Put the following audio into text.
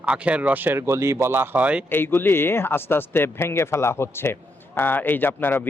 আখের রসের গলি বলা হয়, এইগুলি আস্তে আস্তে ভেঙে ফেলা হচ্ছে। এই যে আপনারা।